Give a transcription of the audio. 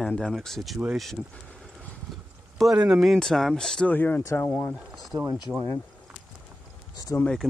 Pandemic situation. But in the meantime, still here in Taiwan, still enjoying, still making